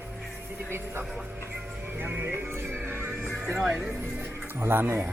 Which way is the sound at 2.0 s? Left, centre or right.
Right.